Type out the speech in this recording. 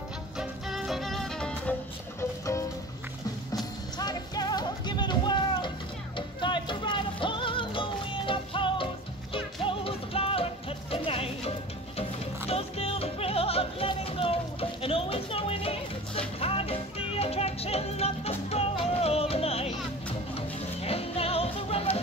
Tiger girl, give it a whirl. Time to ride upon the wind up hose. He chose the flower cut tonight. So still the thrill of letting go and always knowing it's the target, the attraction, not the score of the night. And now the rubber.